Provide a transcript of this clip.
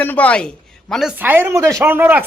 ভাই, মানে ছাইয়ের মধ্যে স্বর্ণ রাখছে।